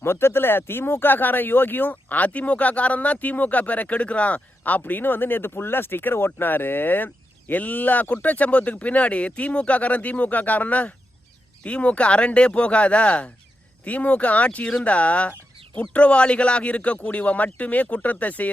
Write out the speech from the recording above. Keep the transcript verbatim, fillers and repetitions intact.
மொத்தத்தில் திமுக காரன் யோகியும் அதிமுக காரன் தான் திமுக பேரை கெடுக்கிறான் அப்படின்னு வந்து நேற்று ஃபுல்லாக ஸ்டிக்கர் ஓட்டினாரு. எல்லா குற்றச்சம்பவத்துக்கு பின்னாடி திமுக காரன் திமுக காரன்னா திமுக அரண்டே போகாதா? திமுக ஆட்சி இருந்தா குற்றவாளிகளாக இருக்கக்கூடியவ மட்டுமே குற்றத்தை செய்ய.